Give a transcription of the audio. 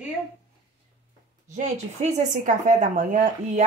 Gente, fiz esse café da manhã e